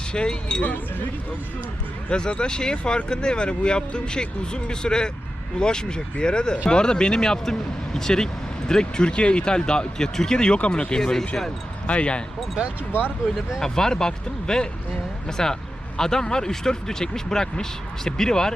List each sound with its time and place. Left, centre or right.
0.1 s speech: left
0.6 s speech: left
2.0 s speech: left
11.9 s speech: left
13.6 s speech: centre